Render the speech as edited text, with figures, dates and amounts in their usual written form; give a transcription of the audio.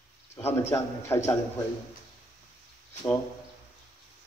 就他们家里面开家庭会议，说。